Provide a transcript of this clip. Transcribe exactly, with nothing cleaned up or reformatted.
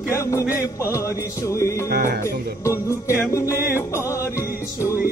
কেমনে পারি সইতে, হ্যাঁ, সুন্দর। বন্ধু কেমনে পারি সইতে।